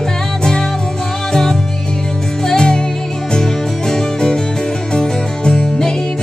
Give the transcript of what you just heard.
Right now I wanna feel this way. Maybe.